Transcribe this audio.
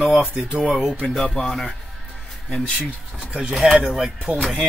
Off, the door opened up on her, and she, because you had to like pull the handle.